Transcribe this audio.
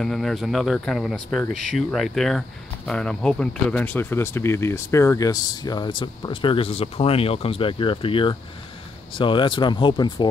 And then there's another kind of an asparagus shoot right there. And I'm hoping to eventually for this to be the asparagus. Asparagus is a perennial, comes back year after year. So that's what I'm hoping for.